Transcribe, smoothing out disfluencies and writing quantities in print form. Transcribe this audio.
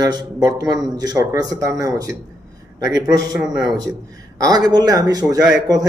বর্তমান যে সরকার আছে তার নেওয়া উচিত, নাকি প্রশাসনের নেওয়া উচিত? আমাকে বললে আমি সোজা এক কথায়।